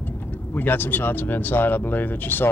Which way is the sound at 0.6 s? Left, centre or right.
Left.